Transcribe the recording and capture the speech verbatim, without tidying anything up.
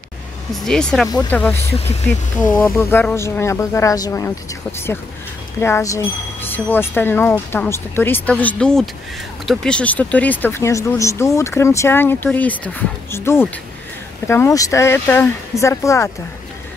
Здесь работа вовсю кипит по облагороживанию, облагораживанию вот этих вот всех пляжей, всего остального, потому что туристов ждут. Кто пишет, что туристов не ждут, ждут крымчане туристов, ждут, потому что это зарплата.